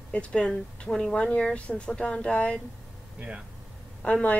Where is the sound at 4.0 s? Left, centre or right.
Left.